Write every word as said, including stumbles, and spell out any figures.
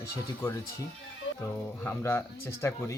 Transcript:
সেটি করেছি। তো আমরা চেষ্টা করি।